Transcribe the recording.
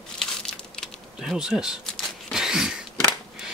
The hell's this?